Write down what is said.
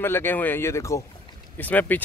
में लगे हुए हैं। ये देखो इसमें पीछे।